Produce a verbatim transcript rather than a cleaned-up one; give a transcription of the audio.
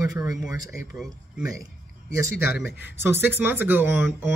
February, March, April, May. Yeah, she died in May. So six months ago on, on.